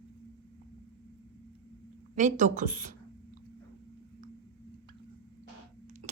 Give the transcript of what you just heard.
Ve 9.